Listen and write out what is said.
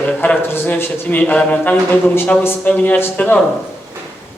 Charakteryzują się tymi elementami, będą musiały spełniać te normy.